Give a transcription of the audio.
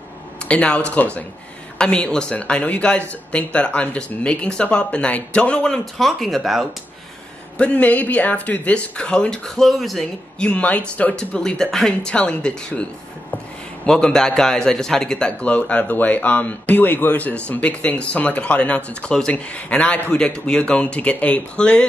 And now it's closing. I mean, listen, I know you guys think that I'm just making stuff up and I don't know what I'm talking about, but maybe after this current closing, you might start to believe that I'm telling the truth. Welcome back, guys. I just had to get that gloat out of the way. BWay Grocers, some big things, Some Like It Hot announced it's closing, and I predict we are going to get a